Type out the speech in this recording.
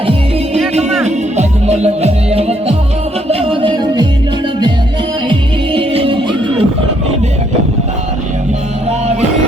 અજમલ ઘરે અવતાર દોરે મીનળ દેનાઈ.